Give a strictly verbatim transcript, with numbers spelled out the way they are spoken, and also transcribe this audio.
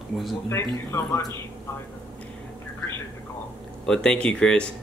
Well, thank you so much, Ivan. We appreciate the call. Well, thank you, Chris.